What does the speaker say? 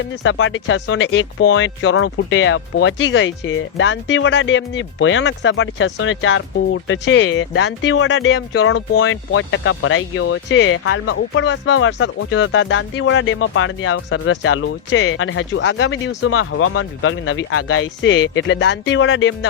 ડેમની સપાટી 601.94 ફૂટે પહોંચી ગઈ છે. દાંતીવાડા ડેમની ભયાનક સપાટી 604 ફૂટ છે. દાંતીવાડા ડેમ 94.5% ભરાઈ ગયો છે. હાલમાં ઉપરવાસમાં વરસાદ ઓછો થતા દાંતીવાડા ડેમમાં પાણીની આવક સરેરાશ ચાલુ છે અને હજુ આગામી દિવસોમાં હવામાન વિભાગની નવી આગાહી છે, એટલે દાંતીવાડા ડેમના.